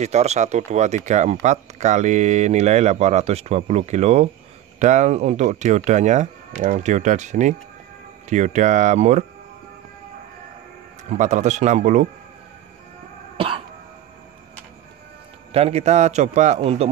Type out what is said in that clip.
Resistor 1234 kali nilai 820 kilo. Dan untuk diodanya, yang dioda di sini dioda Moore 460. Dan kita coba untuk